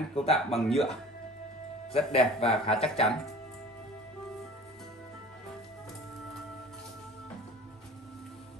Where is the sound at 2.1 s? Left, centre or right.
Centre.